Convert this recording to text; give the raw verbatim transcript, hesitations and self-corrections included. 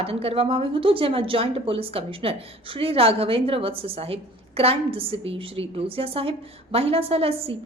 કરવામાં આવ્યું હતું, જેમાં joint police commissioner Shri Raghavendra વત્સ સાહેબ, ક્રાઇમ ડીસીપી શ્રી રોઝિયા સાહેબ, મહિલા સેલ.